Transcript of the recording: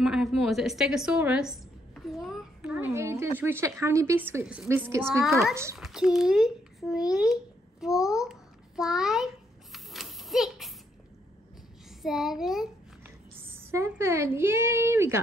Might have more. Is it a Stegosaurus? Yeah. Hi, Aiden. Should we check how many biscuits we got? 1, 2, 3, 4, 5, 6, 7. 7. Yay! We got